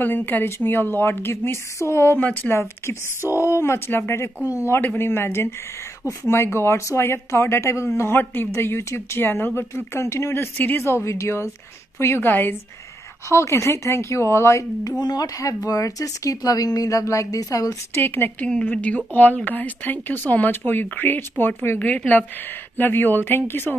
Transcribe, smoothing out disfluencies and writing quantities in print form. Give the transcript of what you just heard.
Encourage me a lot, give me so much love, give so much love that I could not even imagine. Oh my god. So I have thought that I will not leave the YouTube channel, but will continue the series of videos for you guys. How can I thank you all? I do not have words. Just keep loving me, love like this. I will stay connecting with you all, guys. Thank you so much for your great support, for your great love. Love you all. Thank you so